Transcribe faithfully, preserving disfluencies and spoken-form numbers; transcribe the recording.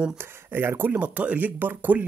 يعني كل ما الطائر يكبر كل.